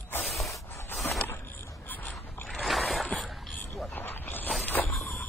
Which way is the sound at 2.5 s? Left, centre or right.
Centre.